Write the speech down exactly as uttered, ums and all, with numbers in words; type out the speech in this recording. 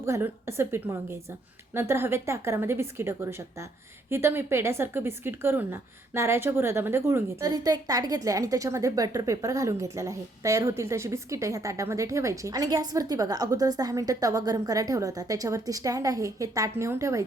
घालून असं पीठ मळून घ्यायचं. नंतर हवेत त्या आकारामध्ये बिस्किटं करू शकता. इथं मी पेड्यासारखं बिस्किट करून ना नारळाच्या बुरादामध्ये घोळून घेतलं. तर इथं एक ताट घेतलंय आणि त्याच्यामध्ये बटर पेपर घालून घेतलेला आहे. तयार होतील तशी बिस्किटं ह्या ताटामध्ये ठेवायची. आणि गॅसवरती बघा, अगोदरच दहा मिनिटं तवा गरम करायला ठेवला होता, त्याच्यावरती स्टँड आहे, हे ताट नेऊन ठेवायचं.